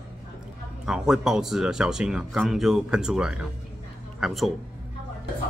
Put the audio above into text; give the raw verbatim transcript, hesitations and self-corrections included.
好，会爆汁的，小心啊！刚刚就喷出来了，还不错。